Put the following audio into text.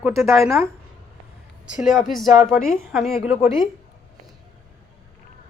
করতে দেয় না। ছেলে অফিস যাওয়ার পরই আমি এগুলো করি।